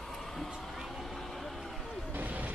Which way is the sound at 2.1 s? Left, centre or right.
Right.